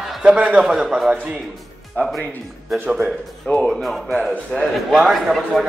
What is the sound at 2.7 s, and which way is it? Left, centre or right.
A man's voice, centre.